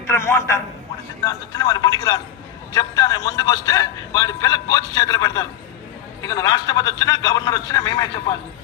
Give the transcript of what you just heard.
అంటారు. మూడు సిద్ధాంతం వచ్చినా వాడి పనికిరాడు. చెప్తానే ముందుకు వస్తే వాడి పిల్ల కోచి చేతులు పెడతారు. ఇక రాష్ట్రపతి వచ్చినా గవర్నర్ వచ్చినా మేమే చెప్పాలి.